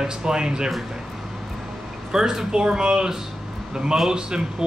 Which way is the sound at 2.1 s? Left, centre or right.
Centre.